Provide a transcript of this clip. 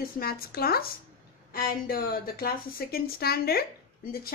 This maths class, and the class is second standard, and the